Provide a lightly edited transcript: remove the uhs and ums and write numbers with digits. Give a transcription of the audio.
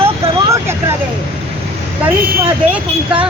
करोड़ों टकरा गए, करिश्मा देख उनका।